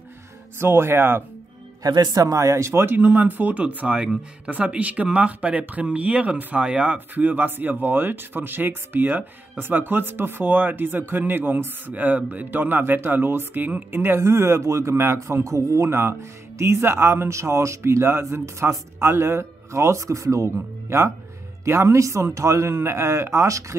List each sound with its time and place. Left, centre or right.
0.6 s speech: right
1.8 s a man's voice: right